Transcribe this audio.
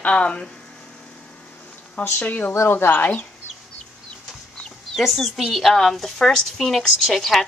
I'll show you the little guy. This is the first phoenix chick hatched.